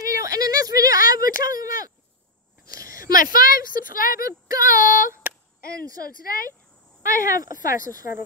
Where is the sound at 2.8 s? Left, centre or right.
Right.